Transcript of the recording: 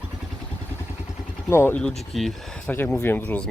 No i ludziki, tak jak mówiłem, dużo zmian.